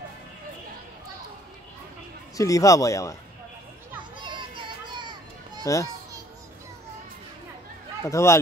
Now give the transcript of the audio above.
去理发不，杨文？嗯？把头发。